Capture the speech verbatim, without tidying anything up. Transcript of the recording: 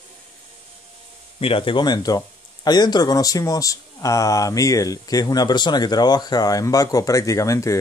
Mira, te comento. Ahí adentro conocimos a Miguel, que es una persona que trabaja en Bahco prácticamente.